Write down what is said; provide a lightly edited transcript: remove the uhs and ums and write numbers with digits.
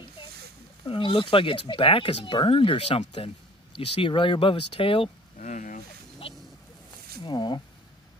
It looks like its back is burned or something. You see it right above its tail? I don't know. Oh.